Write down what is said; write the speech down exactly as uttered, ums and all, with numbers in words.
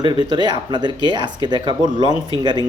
এর ভিতরে আপনাদেরকে আজকে দেখাবো লং ফিঙ্গারিং।